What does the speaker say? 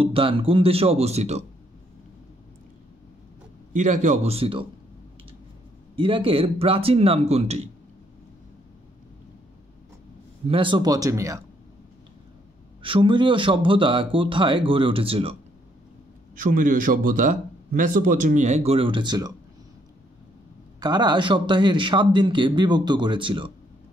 উদ্যান কোন দেশে অবস্থিত? ইরাকে অবস্থিত। ইরাকের প্রাচীন নাম কোনটি? মেসোপটেমিয়া। সুমেরীয় সভ্যতা কোথায় গড়ে উঠেছিল? সুমেরীয় সভ্যতা মেসোপটেমিয়ায় গড়ে উঠেছিল। কারা সপ্তাহের 7 দিনকে বিভক্ত করেছিল?